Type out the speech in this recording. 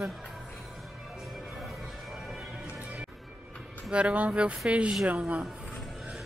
Agora vamos ver o feijão, ó.